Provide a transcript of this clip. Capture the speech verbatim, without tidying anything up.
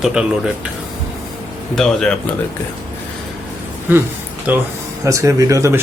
কতটা লোডেড দেওয়া যায় আপনাদেরকে। হুম তো আজকের ভিডিওতে বেশি।